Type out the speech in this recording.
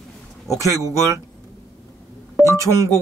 오케이 구글, 인천공.